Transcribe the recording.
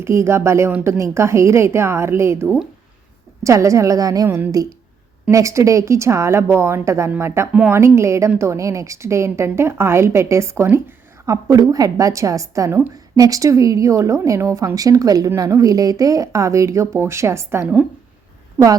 సిల్కీగా భలే ఉంటుంది. ఇంకా హెయిర్ అయితే ఆరలేదు, చల్ల చల్లగానే ఉంది. నెక్స్ట్ డేకి చాలా బాగుంటుంది అనమాట. మార్నింగ్ లేయడంతోనే నెక్స్ట్ డే ఏంటంటే ఆయిల్ పెట్టేసుకొని అప్పుడు హెడ్ బాత్ చేస్తాను. నెక్స్ట్ వీడియోలో నేను ఫంక్షన్కి వెళ్తున్నాను, వీలైతే ఆ వీడియో పోస్ట్ చేస్తాను.